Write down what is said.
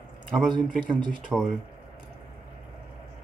Aber sie entwickeln sich toll.